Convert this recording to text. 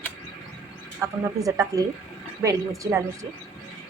आपण भिजत टाकली बेडगी मिरची, लाल मिरची.